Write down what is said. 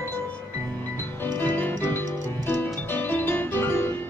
(no speech)